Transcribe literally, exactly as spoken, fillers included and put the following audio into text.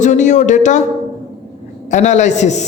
প্রয়োজনীয় data analysis.